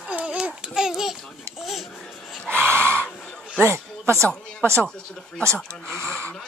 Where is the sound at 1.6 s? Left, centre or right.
Centre.